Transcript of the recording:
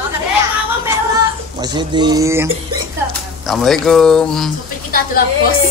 Mas Yudi. Assalamualaikum. Sopir kita adalah bos.